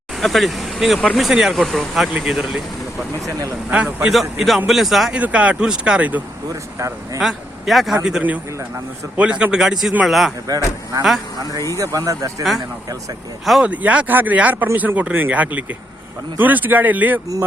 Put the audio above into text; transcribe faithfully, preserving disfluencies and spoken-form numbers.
ತಡಿ, ನಿಂಗೆ ಪರ್ಮಿಷನ್ ಯಾರು ಕೊಟ್ಟರು ಹಾಕ್ಲಿಕ್ಕೆ ಇದರಲ್ಲಿ? ಇಲ್ಲ, ಪರ್ಮಿಷನ್ ಇಲ್ಲ. ಹಾ? ಇದು ಇದು ಆಂಬುಲೆನ್ಸಾ? ಇದು ಟೂರಿಸ್ಟ್ ಕಾರ್ ಇದು? Tourist car. ಹಾ? ಯಾಕೆ ಹಾಕಿದ್ರಿ ನೀವು? ಇಲ್ಲ, ನಾನು ಸ್ವಲ್ಪ ಪೊಲೀಸ್ ಕಂಪ್ನಿ ಗಾಡಿ ಸೀಸ್ ಮಾಡ್ಲಾ? ಬೇಡ, ನಾನು ಅಂದ್ರೆ ಈಗ ಬಂದದ್ದು ಅಷ್ಟೇ ನಾವು ಕೆಲಸಕ್ಕೆ. ಹೌದು, ಯಾಕೆ ಹಾಕಿದ್ರೆ? ಯಾರು ಪರ್ಮಿಷನ್ ಕೊಟ್ರು ನಿಂಗೆ ಹಾಕ್ಲಿಕ್ಕೆ? ಪರ್ಮಿಷನ್ ಟೂರಿಸ್ಟ್ ಗಾಡಿಯಲ್ಲಿ.